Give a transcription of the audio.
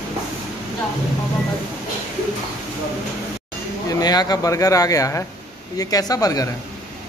ये नेहा का बर्गर आ गया है। ये कैसा बर्गर है?